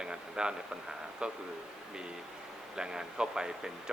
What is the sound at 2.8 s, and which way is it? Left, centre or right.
Speech, centre.